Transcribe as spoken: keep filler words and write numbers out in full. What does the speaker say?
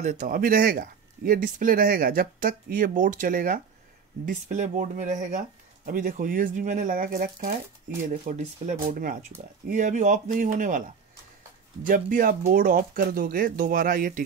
देता हूँ। अभी रहेगा ये डिस्प्ले रहेगा जब तक ये बोर्ड चलेगा, डिस्प्ले बोर्ड में रहेगा। अभी देखो U S B मैंने लगा के रखा है, ये देखो डिस्प्ले बोर्ड में आ चुका है। ये अभी ऑफ नहीं होने वाला, जब भी आप बोर्ड ऑफ कर दोगे दोबारा ये।